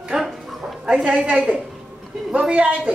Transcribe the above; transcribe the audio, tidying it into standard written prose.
Come. Ahí está, ahí está, ahí está. Bobby, ahí.